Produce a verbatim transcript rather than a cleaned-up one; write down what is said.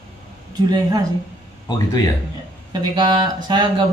Julaiha sih. Oh gitu ya? Ya. Ketika saya gabung.